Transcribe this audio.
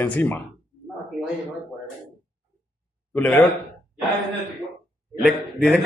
Encima. No, aquí yo soy por el Culebrón. Ya es genético. Dice.